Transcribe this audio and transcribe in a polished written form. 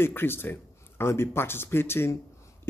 A Christian and be participating.